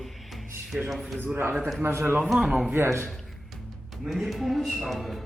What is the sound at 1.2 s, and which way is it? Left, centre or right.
Speech, right.